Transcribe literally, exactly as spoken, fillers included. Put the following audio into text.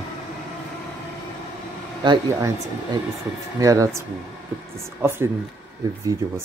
R E eins und R E fünf. Mehr dazu gibt es auf den Videos.